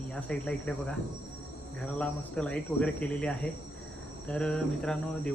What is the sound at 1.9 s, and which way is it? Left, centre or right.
Speech, centre.